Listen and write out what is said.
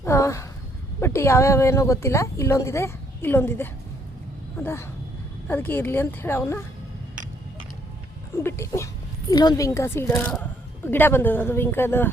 But ಯಾವ್ಯಾವ ಏನೋ ಗೊತ್ತಿಲ್ಲ. ಇಲ್ಲೊಂದಿದೆ, ಇಲ್ಲೊಂದಿದೆ, ಹೌದಾ? ಅದಕ್ಕೆ ಇರಲಿ ಅಂತ ಹೇಳಿ ಅವನ್ನ ಬಿಟ್ಟಿನಿ. ಇಲ್ಲೊಂದು ವಿಂಕ ಸೀಡ್ ಗಿಡ ಬಂದದ, ಅದು ವಿಂಕದ.